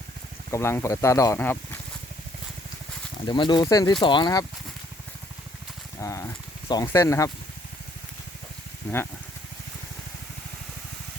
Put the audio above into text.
กำลังเปิดตาดอกนะครับ เดี๋ยวมาดูเส้นที่สองนะครับ สองเส้นนะครับ นะฮะ